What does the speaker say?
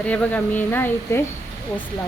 तर हे बघा, मी ना इथे ओस लाव.